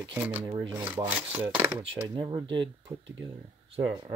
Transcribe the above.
It came in the original box set, which I never did put together. So, all